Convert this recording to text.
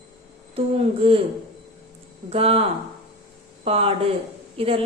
தூங்கு, கா, பாடு. இதெல்லாம்.